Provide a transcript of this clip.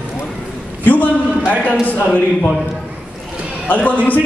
Human patterns are very important. ಅದಕ್ಕೊಂದು incident.